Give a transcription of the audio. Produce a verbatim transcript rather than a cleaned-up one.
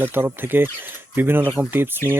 তরফ থেকে বিভিন্ন রকম টিপস নিয়ে।